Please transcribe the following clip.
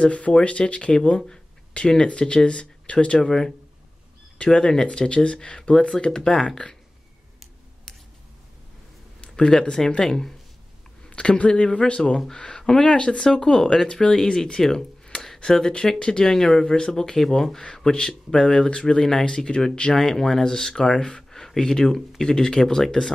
A 4-stitch cable, 2 knit stitches, twist over 2 other knit stitches, but let's look at the back. We've got the same thing. It's completely reversible. Oh my gosh, it's so cool, and it's really easy too. So the trick to doing a reversible cable, which by the way looks really nice, you could do a giant one as a scarf, or you could do cables like this.